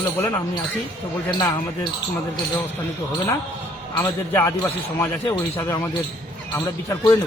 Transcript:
বলেন, আমি আছি। তো বলছেন না, আমাদের তোমাদেরকে ব্যবস্থা নিতে হবে না, আমাদের যে আদিবাসী সমাজ আছে ওই হিসাবে আমরা বিচার করে নেব।